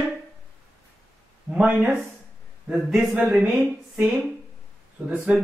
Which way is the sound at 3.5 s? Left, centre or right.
Centre.